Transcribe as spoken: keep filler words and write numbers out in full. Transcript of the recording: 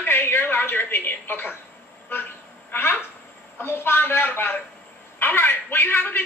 Okay, you're allowed your opinion. Okay. Thank you. Uh-huh. I'm gonna find out about it. All right. Well, you have a good